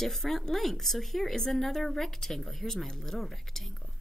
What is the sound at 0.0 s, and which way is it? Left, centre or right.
A woman's voice, centre.